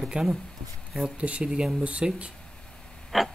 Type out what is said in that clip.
Ekan, olib tashlaydigan bo'lsak.